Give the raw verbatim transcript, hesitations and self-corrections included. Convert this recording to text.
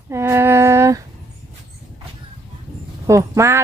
เออ โหมา